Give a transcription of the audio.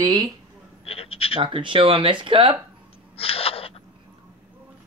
Dr. Cho on this cup.